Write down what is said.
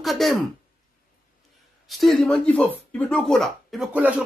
At them. Still, i maŋ give up. I be dookuwo la, i be coalition.